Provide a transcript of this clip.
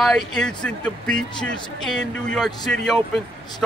Why isn't the beaches in New York City open?